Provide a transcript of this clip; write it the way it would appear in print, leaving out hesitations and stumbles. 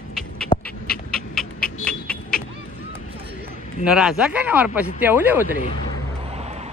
نو راځه که نه ورپسې، ته ولې ودرې؟